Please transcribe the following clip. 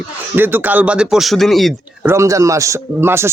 যেহেতু কাল বাদে পরশুদিন ঈদ, রমজান মাসের।